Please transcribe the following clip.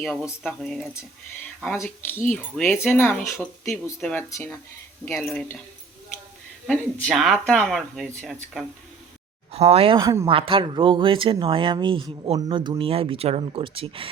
অবস্থা হয়ে গেছে। আমার যে কি হয়েছে না আমি সত্যি বুঝতে পারছি না। গেল এটা, মানে যা তা আমার হয়েছে আজকাল। হয় আমার মাথার রোগ হয়েছে, নয় আমি অন্য দুনিয়ায় বিচরণ করছি।